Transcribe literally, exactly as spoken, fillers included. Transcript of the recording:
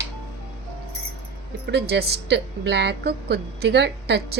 ఇప్పుడు just black కొద్దిగా touch.